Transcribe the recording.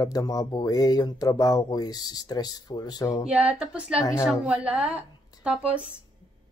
Na makabuo. Eh, yung trabaho ko is stressful. So, Yeah, tapos lagi siyang wala. Tapos,